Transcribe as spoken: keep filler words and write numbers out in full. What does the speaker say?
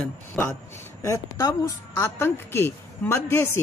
बाद तब उस आतंक के मध्य से।